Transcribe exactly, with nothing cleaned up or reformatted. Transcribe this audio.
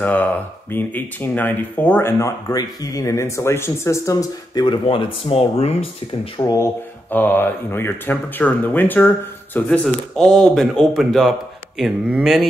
Uh, being eighteen ninety-four and not great heating and insulation systems, they would have wanted small rooms to control, uh, you know, your temperature in the winter. So this has all been opened up in many